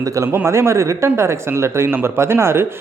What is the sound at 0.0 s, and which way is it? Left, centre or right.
Speech, right.